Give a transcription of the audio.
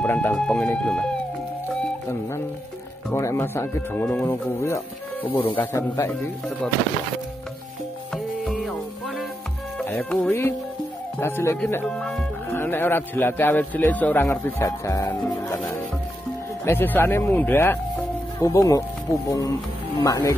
Peran tahu pong ini iki lho, Mas. Tenan. Wong nek masak iki do ngono-ngono kuwi kok. Urung kasar entek iki teko teko. Opo nek? Ayo kuwi. Lah cilik iki nek ora dilatih awit cilik iso ora ngerti jajan tenan. Nek sesukane mundhak pumpung makne.